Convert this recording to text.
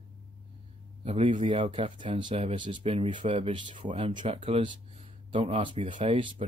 I believe the El Capitan service has been refurbished for Amtrak colours. Don't ask me the phase, but